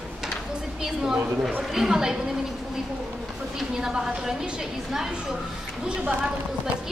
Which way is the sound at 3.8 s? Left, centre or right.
Centre.